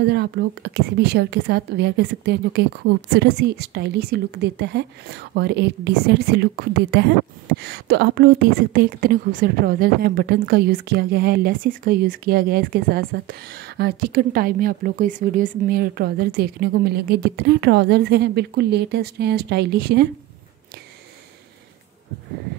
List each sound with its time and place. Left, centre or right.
0.0 s a woman's voice: right